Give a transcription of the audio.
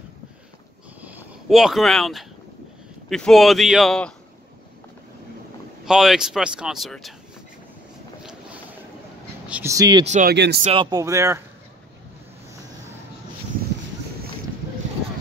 Walk around before the Holiday Express concert. As you can see, it's getting set up over there.